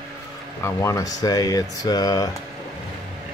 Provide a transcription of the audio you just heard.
I want to say it's